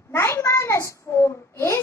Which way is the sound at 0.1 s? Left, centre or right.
Left.